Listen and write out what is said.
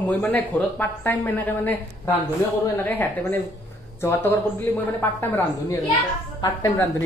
মই মানে ঘৰত পাৰ্ট টাইম এনেকে মানে ৰান্ধনি কৰোঁ, এনেকে সিহঁতে মানে জোগাৰ তোগাৰ কৰি দিলে মই মানে পাৰ্ট টাইম ৰান্ধনি আৰু পাৰ্ট টাইম ৰান্ধনি।